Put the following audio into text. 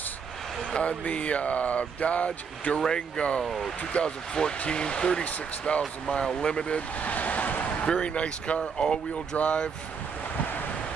On the Dodge Durango, 2014, 36,000 mile limited. Very nice car, all-wheel drive.